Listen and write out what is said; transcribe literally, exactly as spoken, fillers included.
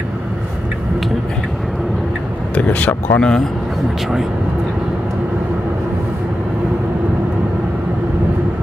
Okay, take a sharp corner. Let me try.